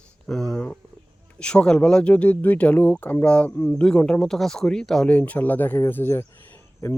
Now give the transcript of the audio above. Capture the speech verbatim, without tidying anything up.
সকালবেলা যদি দুইটা লোক আমরা দুই ঘন্টার মতো কাজ করি, তাহলে ইনশাল্লাহ দেখা গেছে যে।